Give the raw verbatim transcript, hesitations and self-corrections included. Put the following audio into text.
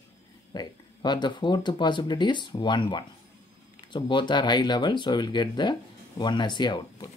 Right. For the fourth possibility is one one. So both are high level, so we will get the one as a output.